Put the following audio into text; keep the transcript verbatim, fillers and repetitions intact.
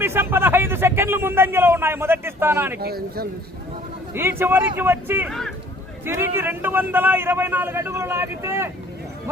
నిమిషం పదహైదు సెకండ్లు ముందంజలో ఉన్నాయి మొదటి స్థానానికి. ఈ చివరికి వచ్చి తిరిగి రెండు వందల ఇరవై నాలుగు అడుగులు లాగితే.